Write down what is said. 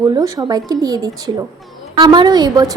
সবাইকে দিয়ে দিচ্ছিল। আমারও এবছর।